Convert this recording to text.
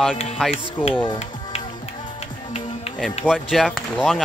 High School in Port Jeff, Long